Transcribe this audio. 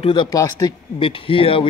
To the plastic bit here.